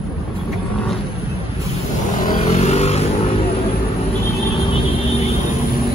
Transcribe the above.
(no speech)